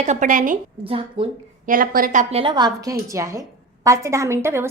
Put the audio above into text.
कपड्याने झाकून याला परत आपल्याला वाफ घ्यायची आहे. 5 ते 10 मिनिटं व्यवस्थित.